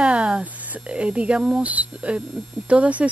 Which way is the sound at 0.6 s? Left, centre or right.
Right.